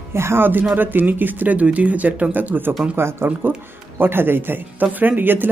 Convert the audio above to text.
ଏହା ଅଧୀନରେ ତିନି କିସ୍ତିରେ 2-2 ହଜାର ଟଙ୍କା କୃଷକଙ୍କ ଆକାଉଣ୍ଟକୁ ପଠାଯାଇଥାଏ। ତ ଫ୍ରେଣ୍ଡ, ଇଏ ଥିଲା।